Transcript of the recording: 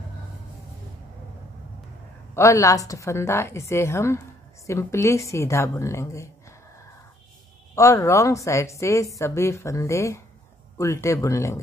और लास्ट फंदा इसे हम सिंपली सीधा बुन लेंगे और रॉन्ग साइड से सभी फंदे उल्टे बुन लेंगे।